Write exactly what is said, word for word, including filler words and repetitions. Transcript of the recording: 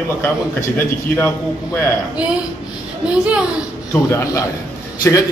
Taimaka min ka shiga jikina ko kuma yaya? Eh, me zai hana? To da Allah shiga.